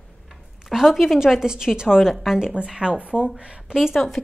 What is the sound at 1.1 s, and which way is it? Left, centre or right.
A woman's voice, centre.